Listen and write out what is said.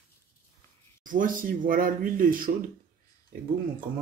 Voici, voilà, l'huile est chaude. Et boum, on commence.